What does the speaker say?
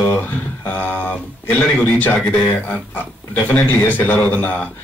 ಎಲ್ಲರಿಗೂ ರೀಚ್ ಆಗಿದೆ. Definitely yes, ಎಲ್ಲರೂ ಅದನ್ನ.